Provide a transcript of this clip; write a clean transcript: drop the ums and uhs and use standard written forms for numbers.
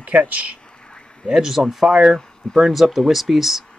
Catch. The edge is on fire. It burns up the wispies.